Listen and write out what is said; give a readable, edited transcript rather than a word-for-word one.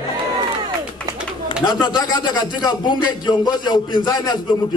Na tunataka hata katika bunge kiongozi ya upinzani asikuwe mtu.